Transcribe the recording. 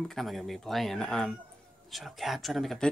I'm not gonna be playing. Shut up, cat. Trying to make a video.